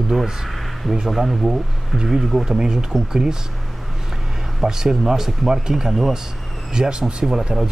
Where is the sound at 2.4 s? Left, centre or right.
Centre.